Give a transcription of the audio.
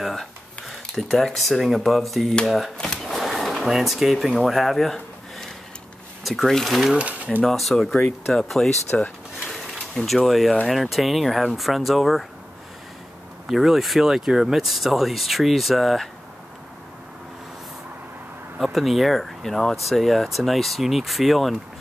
The deck sitting above the landscaping and what have you. It's a great view and also a great place to enjoy entertaining or having friends over. You really feel like you're amidst all these trees up in the air. You know, it's a nice, unique feel and